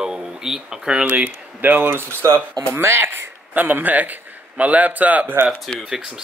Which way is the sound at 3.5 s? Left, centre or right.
Right.